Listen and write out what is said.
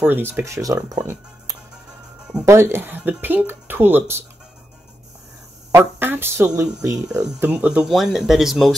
Four of these pictures are important. But the pink tulips are absolutely the one that is most